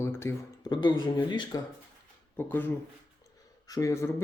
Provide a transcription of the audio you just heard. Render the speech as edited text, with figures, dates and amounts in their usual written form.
Колектив. Продовження ліжка. Покажу, що я зробив.